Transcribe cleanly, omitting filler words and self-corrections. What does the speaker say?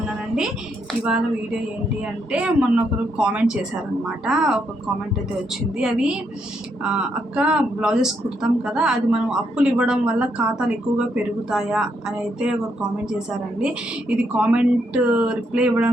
ఉన్నానండి. ఇవాళ వీడియో ఏంటి అంటే, మొన్న ఒకరు కామెంట్ చేశారనమాట. ఒక కామెంట్ అయితే వచ్చింది. అది అక్క బ్లౌజెస్ కుడతాం కదా, అది మనం అప్పులు ఇవ్వడం వల్ల ఖాతాలు ఎక్కువగా పెరుగుతాయా అని అయితే ఒకరు కామెంట్ చేశారండి. ఇది కామెంట్ రిప్లై ఇవ్వడం.